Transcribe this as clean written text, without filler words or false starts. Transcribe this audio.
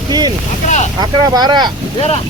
3, 11, 12. 13.